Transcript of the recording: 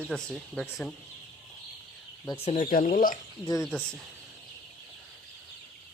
দিতেছি ভ্যাকসিনের ক্যানগুলো দিয়ে দিতেছি।